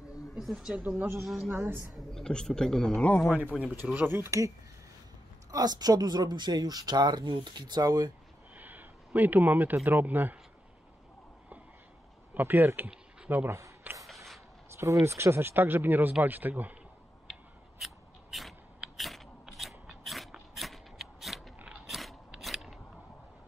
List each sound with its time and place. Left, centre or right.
0.3 s speech: centre
1.2 s a woman's voice: centre
1.5 s a woman's voice: right
2.0 s a man's voice: centre
3.3 s speech: centre
5.5 s speech: right
8.5 s a sound: right
9.8 s speech: right
12.4 s a woman's voice: right
14.0 s a sound: centre
15.0 s speech: right
17.3 s scissors: centre